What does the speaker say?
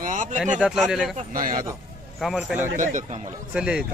यांनी दात लावलेले का? नाही, आजच. कामाला काय लावले का? चालतात कामाला. चालले.